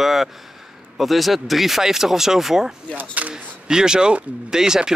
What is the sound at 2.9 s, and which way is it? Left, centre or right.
Speech, right.